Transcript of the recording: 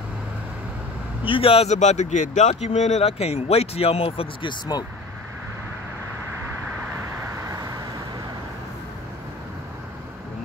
You guys about to get documented. I can't wait till y'all motherfuckers get smoked.